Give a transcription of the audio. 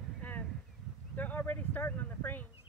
They're already starting on the frames.